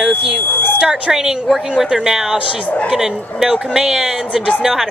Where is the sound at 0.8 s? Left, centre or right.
Right.